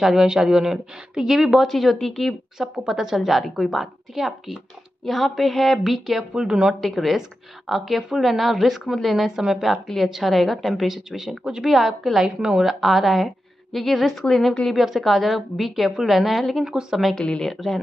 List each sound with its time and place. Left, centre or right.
0.0 s a woman's voice: centre
2.9 s a woman's voice: centre
3.2 s a woman's voice: centre
6.3 s speech: centre
6.8 s a woman's voice: centre
9.7 s a woman's voice: centre
12.4 s speech: centre
12.6 s a woman's voice: centre
16.7 s speech: right
17.4 s a woman's voice: centre